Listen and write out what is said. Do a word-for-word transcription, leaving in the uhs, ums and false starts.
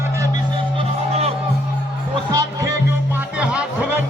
বিশেষ করে অনুরোধ, প্রসাদ খেয়ে কেউ পাতে হাত ধোবেন।